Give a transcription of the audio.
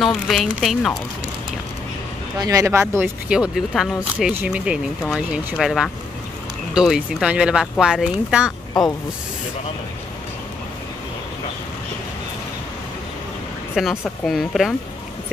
99. Aqui, ó. Então a gente vai levar dois, porque o Rodrigo tá no regime dele. Então a gente vai levar dois. Então a gente vai levar 40 ovos. Essa é a nossa compra.